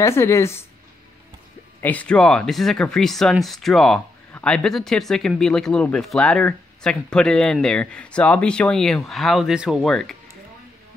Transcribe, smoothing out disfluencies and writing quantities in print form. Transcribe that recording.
Yes, it is a straw. This is a Capri Sun straw. I bit the tip so it can be like a little bit flatter, so I can put it in there. So I'll be showing you how this will work.